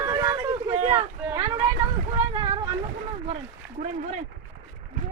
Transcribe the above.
ঘুরেন ঘুরেন।